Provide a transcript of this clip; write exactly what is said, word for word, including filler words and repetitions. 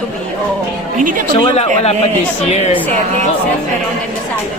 To be, oo. So Hindi na tuloy yung wala, wala pa serye. this year. Serye itself, pero ang ganda sana.